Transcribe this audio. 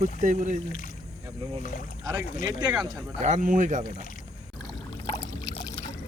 করতেই পারে। আরে নেট দিয়ে গান ছাড়বে না। গান মুহে গাবে না।